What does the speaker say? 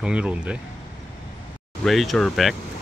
경이로운데? Razorback.